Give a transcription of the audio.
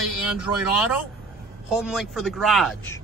Android Auto, HomeLink for the garage.